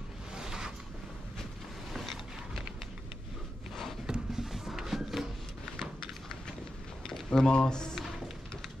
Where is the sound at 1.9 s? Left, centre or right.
Centre.